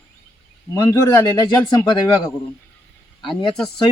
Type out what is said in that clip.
मंजूर झालेला जलसंपदा विभागाकडून आणि याचा.